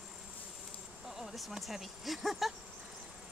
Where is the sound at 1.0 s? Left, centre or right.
Centre.